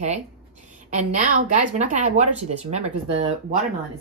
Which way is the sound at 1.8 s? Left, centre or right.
Right.